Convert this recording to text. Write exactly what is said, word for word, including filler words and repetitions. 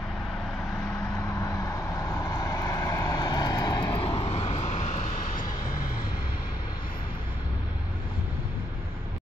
(no speech)